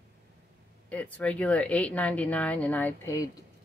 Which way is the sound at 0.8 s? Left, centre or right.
Centre.